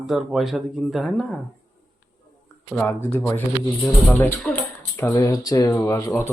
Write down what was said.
তো আর পয়সা দিয়ে কিনতে হয় না। রাগ যদি পয়সা দিয়ে কিনতে হতো তাহলে হচ্ছে আর অত।